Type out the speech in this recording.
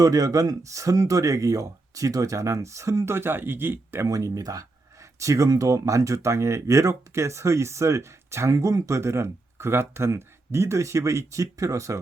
지도력은 선도력이요, 지도자는 선도자이기 때문입니다. 지금도 만주 땅에 외롭게 서 있을 장군버들은 그 같은 리더십의 지표로서